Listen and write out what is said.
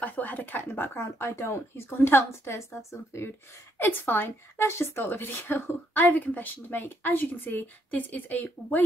I thought I had a cat in the background. I don't. He's gone downstairs to have some food. It's fine. Let's just start the video. I have a confession to make. As you can see, this is a way